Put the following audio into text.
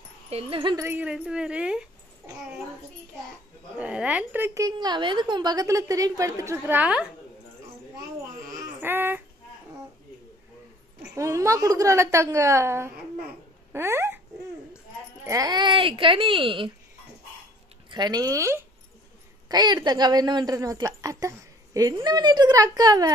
என்ன பண்றீங்க ரெண்டு பேரு? விளையாண்டு இருக்கீங்களா? அவ எதுக்கு உன் பக்கத்துல திரும்பி படுத்துட்டு இருக்கிறா? உம்மா குடுக்குறாள தங்க. ஏய் கனி, கனி கை எடுத்தாங்க. அவ என்ன பண்றேன்னு பார்க்கலாம். அத்தா என்ன பண்ணிட்டு இருக்கிற அக்காவ?